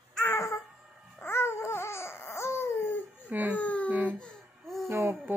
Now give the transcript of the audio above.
Opo.